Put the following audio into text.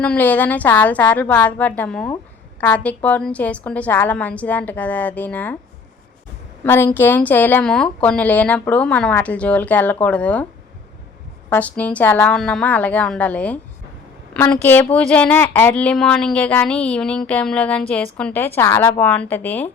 లేదని చాలాసార్లు బాధపడ్డాము. కార్తీక పౌర్ణమి చేసుకుంటే చాలా మంచిదంట కదా అదినా. మరి ఇంకేం చేయలేము, కొన్ని లేనప్పుడు మనం వాటి జోలికి వెళ్ళకూడదు. ఫస్ట్ నుంచి ఎలా ఉన్నామో అలాగే ఉండాలి. మనకి ఏ పూజ అయినా ఎర్లీ మార్నింగే కానీ ఈవినింగ్ టైంలో కానీ చేసుకుంటే చాలా బాగుంటుంది.